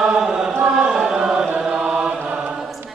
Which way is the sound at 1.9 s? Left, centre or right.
Centre.